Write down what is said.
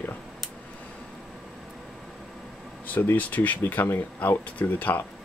So these two should be coming out through the top.